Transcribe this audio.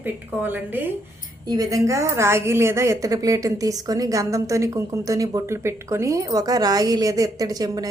పెట్టుకోవాలండి. ఈ విధంగా రాగి లేదా ఇత్తడి ప్లేట్ని తీసుకొని గంధంతో కుంకుమతోని బొట్లు పెట్టుకొని ఒక రాగి లేదా ఇత్తడి చెంబుని.